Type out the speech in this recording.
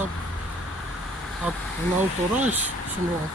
În alt oraș și nu.